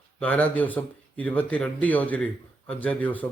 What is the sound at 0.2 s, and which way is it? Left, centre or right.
Speech, centre.